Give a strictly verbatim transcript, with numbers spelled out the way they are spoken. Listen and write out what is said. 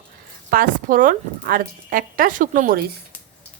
পাঁচ ফোড়ন আর একটা শুকনো মরিচ।